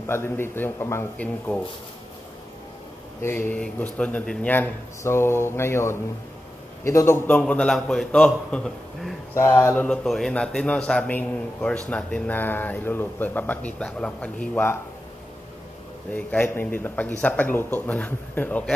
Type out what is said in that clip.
Din dito yung pamangkin ko. Eh, gusto niya din yan. So, ngayon, idudugtong ko na lang po ito sa lulutuin natin, no, sa main course natin na iluluto. Ipapakita ko lang paghiwa. Eh, kahit na hindi na pag-isa, pagluto na lang. Okay.